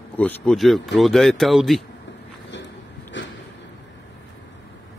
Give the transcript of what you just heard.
Gospođo, jel prodajete Audi?